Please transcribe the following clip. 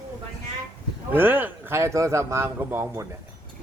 เออใครเอาโทรศัพท์มามันก็มองหมดเนี่ย